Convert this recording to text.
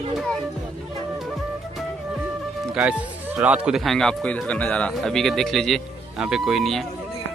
Guys रात को दिखाएंगे आपको इधर का नज़ारा, अभी के देख लीजिए यहाँ पे कोई नहीं है।